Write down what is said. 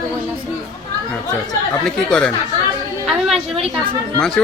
বোন আছে। আচ্ছা আচ্ছা, আপনি কি করেন? আমি মানুষের বাড়ি কাজ করি। মানুষের।